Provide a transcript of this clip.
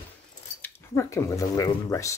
I reckon with a little rest.